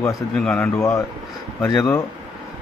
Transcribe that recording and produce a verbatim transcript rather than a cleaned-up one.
आस्तै धमकाना डुआ मर जाए तो।